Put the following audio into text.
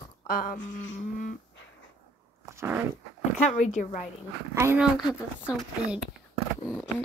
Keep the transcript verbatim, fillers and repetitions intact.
Um, Sorry. I can't read your writing. I know, because it's so big. Mm,